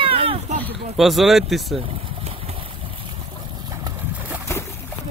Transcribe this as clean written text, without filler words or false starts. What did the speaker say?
Pa zaleti se.